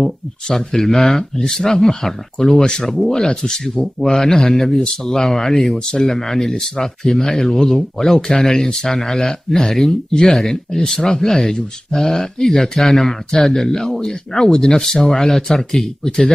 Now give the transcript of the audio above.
صرف الماء. الإسراف محرم، كلوا واشربوا ولا تسرفوا. ونهى النبي صلى الله عليه وسلم عن الإسراف في ماء الوضوء، ولو كان الإنسان على نهر جار الإسراف لا يجوز. فإذا كان معتادا له يعود نفسه على تركه.